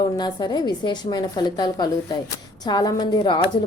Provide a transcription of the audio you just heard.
ఉన్నా సరే విశేషమైన ఫలితాలు కలుగుతాయి. చాలామంది రాజులు.